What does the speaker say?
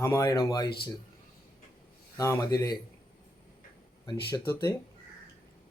രാമായണം വായിച്ച് നാം അതിലെ മനുഷ്യത്വത്തെ.